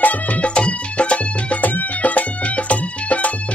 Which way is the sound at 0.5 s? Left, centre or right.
Left.